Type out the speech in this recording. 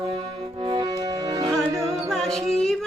ভালোবাসি।